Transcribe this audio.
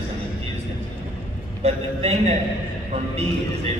Infused into them. But the thing that, for me, is a